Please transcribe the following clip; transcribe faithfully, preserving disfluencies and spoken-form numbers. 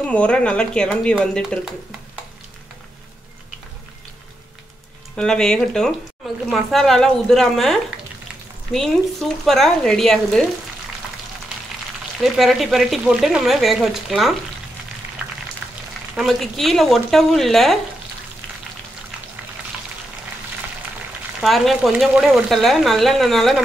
முறை நல்லா கிளம்பி வந்துட்டுருக்கு. நல்லா வேகட்டும். நமக்கு மசாலாலாம் உதிராமல் மீன் சூப்பராக ரெடி ஆகுது. அப்படியே பெரட்டி பெரட்டி போட்டு நம்ம வேக வச்சுக்கலாம். நமக்கு கீழே ஒட்டவும் இல்லை பாருங்கள், கொஞ்சம் கூட ஒட்டலை. நல்லெண்ணனால.